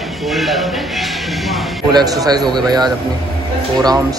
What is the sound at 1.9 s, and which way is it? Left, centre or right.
Speech, centre.